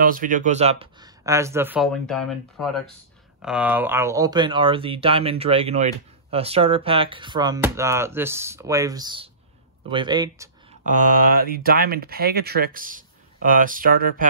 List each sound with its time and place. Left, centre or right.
0.0 s speech: right; by 10.5 s centre
10.9 s speech: right